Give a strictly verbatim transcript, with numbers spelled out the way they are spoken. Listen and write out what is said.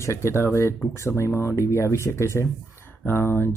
શક્યતા હવે ટૂંક સમયમાં ડીવી આવી શકે છે.